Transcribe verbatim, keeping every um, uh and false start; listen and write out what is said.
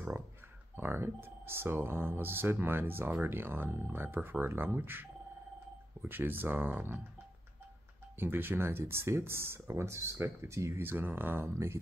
All right, so um, as I said, mine is already on my preferred language, which is um, English United States. Once you select, the T V is gonna um, make it.